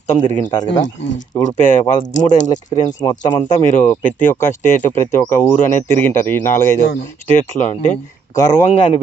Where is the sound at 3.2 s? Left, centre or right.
Left.